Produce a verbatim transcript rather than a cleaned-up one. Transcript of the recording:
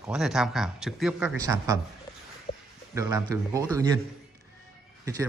Có thể tham khảo trực tiếp các cái sản phẩm được làm từ gỗ tự nhiên. Trên.